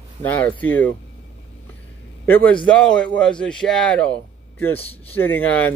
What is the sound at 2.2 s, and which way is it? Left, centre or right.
A man's voice, centre.